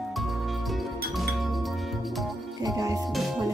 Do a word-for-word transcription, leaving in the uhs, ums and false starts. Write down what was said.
Okay guys, this one.